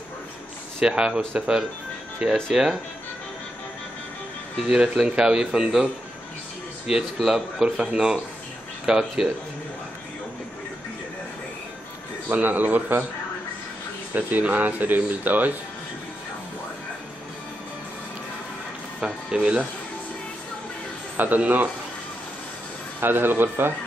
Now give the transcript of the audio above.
السياحة والسفر في آسيا. جزيرة لنكاوي، فندق Beach Club، غرفة نوع كاوتيت. بناء الغرفة تأتي معها سرير مزدوج، غرفة جميلة. هذا النوع، هذه الغرفة.